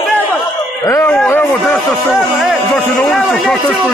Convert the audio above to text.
Evo, deca su izašli na ulicu, protestuju.